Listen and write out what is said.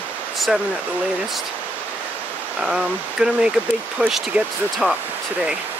7 at the latest. Gonna make a big push to get to the top today.